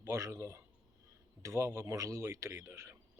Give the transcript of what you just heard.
Бажано два, можливо, і три даже.